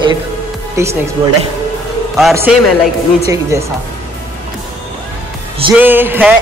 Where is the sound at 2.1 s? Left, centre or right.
Centre.